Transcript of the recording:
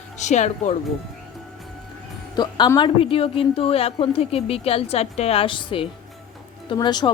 Share করব। তো আমার ভিডিও কিন্তু এখন থেকে বিকাল 4টায় আসছে, তোমরা সবাই।